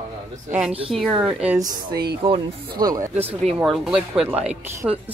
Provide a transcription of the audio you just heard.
And here is the golden fluid. This would be more liquid-like.